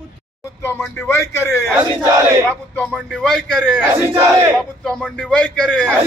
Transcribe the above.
ప్రభుత్వం మండి వైఖరి, ప్రభుత్వం మండి వైఖరి, ప్రభుత్వం మండి వైఖరి.